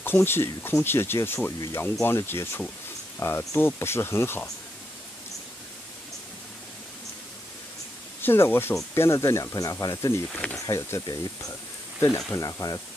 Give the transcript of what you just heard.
空气与空气的接触，与阳光的接触，都不是很好。现在我手边的这两盆兰花呢，这里一盆呢，还有这边一盆，这两盆兰花呢，